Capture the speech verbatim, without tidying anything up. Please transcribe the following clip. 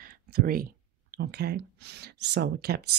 three. Okay, so we kept